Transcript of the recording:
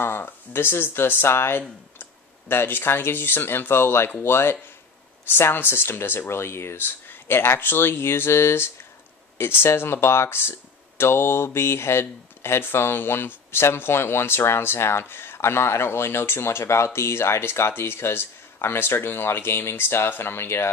This is the side that just kind of gives you some info, like what sound system does it really use. It actually uses, it says on the box, Dolby headphone 7.1 surround sound. I don't really know too much about these. I just got these because I'm going to start doing a lot of gaming stuff, and I'm going to get